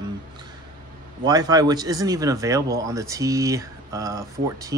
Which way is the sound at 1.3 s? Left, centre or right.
Centre.